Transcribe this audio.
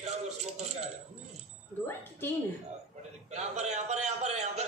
दो है कि तीन है? यहाँ पर, यहाँ पर, यहाँ पर, यहाँ पर।